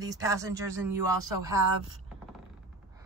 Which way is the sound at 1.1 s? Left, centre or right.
Right.